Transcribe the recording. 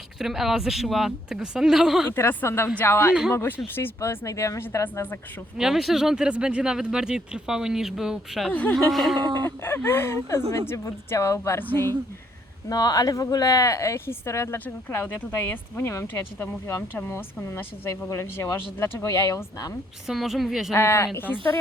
Którym Ela zeszyła tego sandała. I teraz sandał działa i mogłyśmy przyjść, bo znajdujemy się teraz na Zakrzówku. Ja myślę, że on teraz będzie nawet bardziej trwały niż był przed. Teraz będzie but działał bardziej. No, ale w ogóle historia, dlaczego Klaudia tutaj jest, bo nie wiem, czy ja ci to mówiłam, czemu, skąd ona się tutaj w ogóle wzięła, że dlaczego ja ją znam. Co może mówiłaś, ale nie pamiętam. Historia.